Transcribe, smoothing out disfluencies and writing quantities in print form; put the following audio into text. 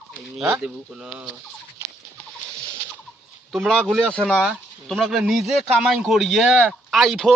নিয়ে দেবো কোনো। তোমরা গুলি আছে না, তোমরা গুলি নিজে কামাই করিয়ে আইফোন।